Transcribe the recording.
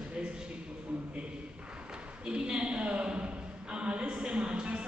Citesc și cu fund vechi. Ei bine, am ales tema aceasta.